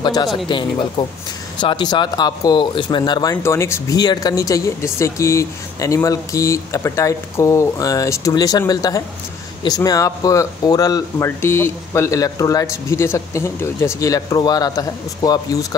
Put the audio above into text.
बचा सकते हैं एनिमल को। साथ ही साथ आपको इसमें नर्वाइन टॉनिक्स भी ऐड करनी चाहिए, जिससे कि एनिमल की एपेटाइट को स्टिमुलेशन मिलता है। इसमें आप oral multiple electrolytes भी दे सकते हैं, जो जैसे कि इलेक्ट्रोवार आता है उसको आप यूज़ कर।